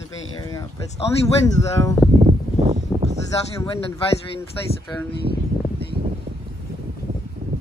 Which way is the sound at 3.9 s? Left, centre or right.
Centre.